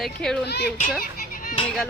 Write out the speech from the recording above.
खेळून पिऊचं निघालो.